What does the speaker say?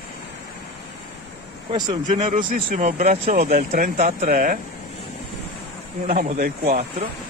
Questo è un generosissimo bracciolo del 33, un amo del 4.